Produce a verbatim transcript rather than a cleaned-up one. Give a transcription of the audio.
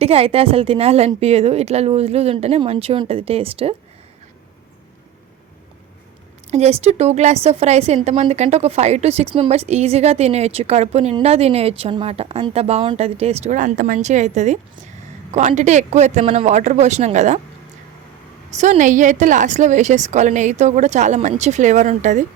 అయితే అసలు తినాలనిపించదు. ఇట్లా లూజ్ లూజ్ ఉంటేనే మంచిగా ఉంటుంది taste. Just two glass of rice ఎంతమంది కంటే ఒక five to six members ఈజీగా తినేయచ్చు, కడుపు నిండా తినేయచ్చు అనమాట. అంత బాగుంటుంది టేస్ట్ కూడా, అంత మంచిగా అవుతుంది. క్వాంటిటీ ఎక్కువ అవుతుంది, మనం వాటర్ పోసినాం కదా. సో నెయ్యి అయితే లాస్ట్లో వేసేసుకోవాలి. నెయ్యితో కూడా చాలా మంచి ఫ్లేవర్ ఉంటుంది.